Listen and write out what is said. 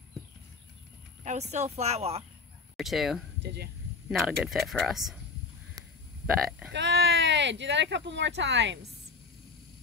That was still a flat walk. Too. Did you? Not a good fit for us. But good. Do that a couple more times.